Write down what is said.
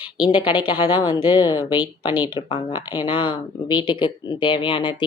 இந்த கடைக்காக தான் வந்து வெயிட் பண்ணிகிட்ருப்பாங்க. ஏன்னா வீட்டுக்கு தேவையான.